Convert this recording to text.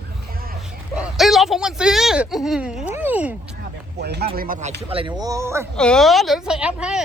เอ้ยรอผมก่อนสิอื้อหือ แบบป่วยมากเลยมาถ่ายคลิปอะไรเนี่ยโอ้ย เออเดี๋ยวใส่แอปให้